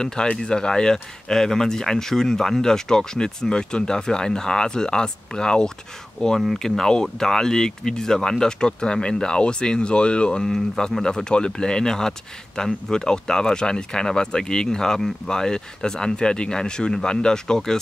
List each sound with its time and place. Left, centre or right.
0.0 s speech: centre